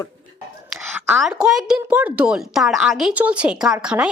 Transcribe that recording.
আর কয়েকদিন পর দোল, তার আগেই চলছে কারখানায়।